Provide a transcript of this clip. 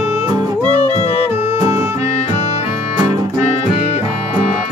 Ooh, we are.